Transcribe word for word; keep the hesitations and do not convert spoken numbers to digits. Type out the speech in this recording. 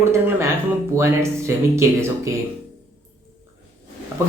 കൊടുത്ത് നിങ്ങൾ മാക്സിമം പോകാനായിട്ട് ശ്രമിക്കുക ഗൈസ്. ഓക്കെ, അപ്പോൾ.